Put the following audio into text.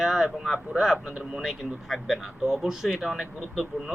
এবং আপুরা, আপনাদের মনে কিন্তু থাকবে না। তো অবশ্যই এটা অনেক গুরুত্বপূর্ণ।